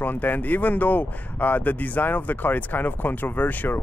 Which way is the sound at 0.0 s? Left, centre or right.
Left.